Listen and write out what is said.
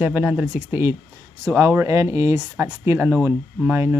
768. So our n is still unknown, minus.